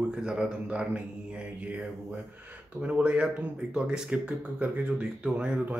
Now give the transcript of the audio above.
ज़्यादा दमदार नहीं है, ये है वो है। तो मैंने बोला यार तुम एक तो आगे स्किप स्किप करके जो देखते हो ना, ये तो तुम्हारी।